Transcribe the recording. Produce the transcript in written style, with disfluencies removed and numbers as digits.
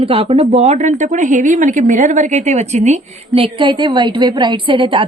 కాకుండా బార్డర్ అంతా కూడా హెవీ మనకి మిర్రర్ వర్క్ అయితే వచ్చింది. నెక్ అయితే వైట్ వైపు రైట్ సైడ్ అయితే.